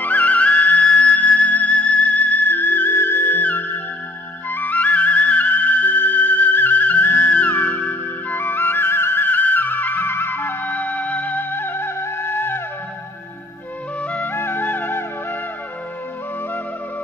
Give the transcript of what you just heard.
(no speech)